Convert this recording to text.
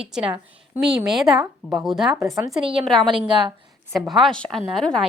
ఇచ్చిన మీ మేధ బహుధా ప్రశంసనీయం రామలింగ, శభాష్ అన్నారు.